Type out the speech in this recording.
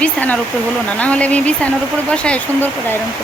বিছানার উপরে হলো না, না হলে আমি বিছানার উপরে বসায় সুন্দর করে আয়রন।